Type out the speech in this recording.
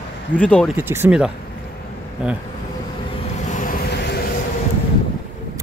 유리도 이렇게 찍습니다. 예.